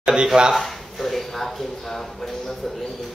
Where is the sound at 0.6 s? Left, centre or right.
Centre.